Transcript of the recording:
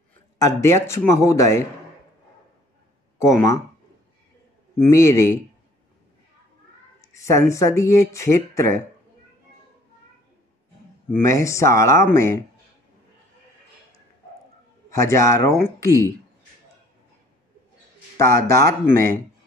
अध्यक्ष महोदय, मेरे संसदीय क्षेत्र मेहसाणा में हजारों की तादाद में।